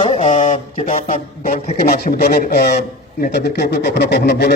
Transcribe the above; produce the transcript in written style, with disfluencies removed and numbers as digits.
যেটা আপনার দল থেকে মাঝে দলের নেতাদেরকে কখনো কখনো বলে।